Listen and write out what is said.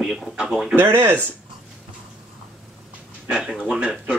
There it is. Passing the 1 minute.